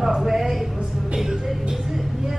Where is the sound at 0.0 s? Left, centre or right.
Centre.